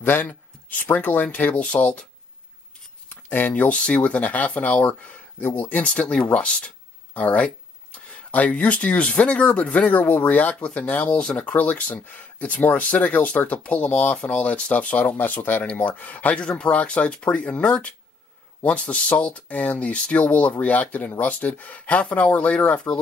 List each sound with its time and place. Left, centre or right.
0.0 s a sound: left
0.9 s speech: left
3.1 s speech: left
9.8 s speech: left
15.6 s speech: left